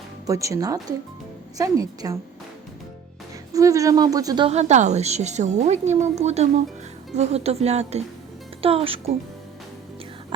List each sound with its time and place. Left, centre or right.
0.3 s speech: centre
3.5 s a woman's voice: centre